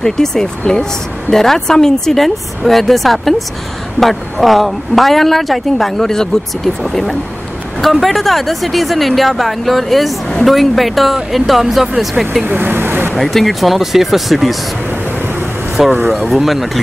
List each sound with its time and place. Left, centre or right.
0.0 s speech: centre
12.4 s speech: right
13.1 s speech: centre
16.1 s speech: centre